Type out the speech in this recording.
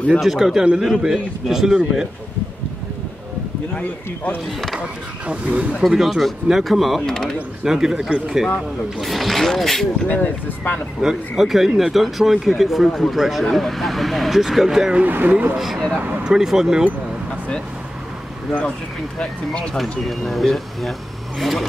You just go down a little bit, just a little bit. You know, if you go, You've probably gone to it. Now come up. Now give it a good kick. Then there's the spanner. No, okay, now don't try and kick it through compression. Just go down an inch, 25 mil. That's it. I've just been collecting my Tight again there, is it? Yeah.